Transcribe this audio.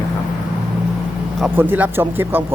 ครับ ขอบคุณที่รับชมคลิปของผม